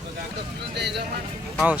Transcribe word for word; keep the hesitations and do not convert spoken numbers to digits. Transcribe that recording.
हो.